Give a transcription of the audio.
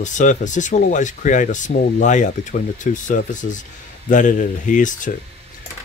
The surface. This will always create a small layer between the two surfaces that it adheres to.